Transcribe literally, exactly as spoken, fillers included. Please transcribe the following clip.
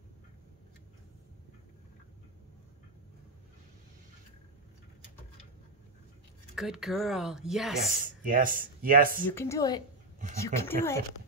Good girl. Yes. Yes, yes, yes. You can do it. You can do it.